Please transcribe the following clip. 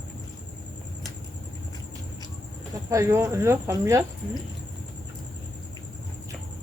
Saka yung ano, kamyas.